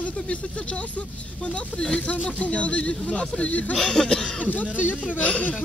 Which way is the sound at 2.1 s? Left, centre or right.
Left.